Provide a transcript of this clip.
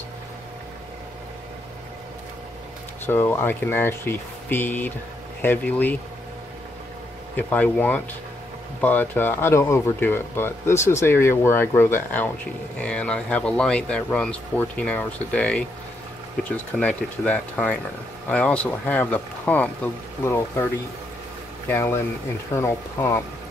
So I can actually feed heavily if I want, but I don't overdo it. But this is the area where I grow the algae, and I have a light that runs 14 hours a day, which is connected to that timer. I also have the pump, the little 30-gallon internal pump.